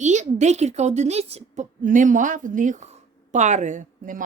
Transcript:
І декілька одиниць нема в них пари. Нема.